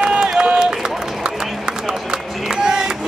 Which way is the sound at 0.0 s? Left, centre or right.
Centre.